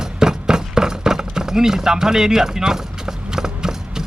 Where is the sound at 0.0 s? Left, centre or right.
Centre.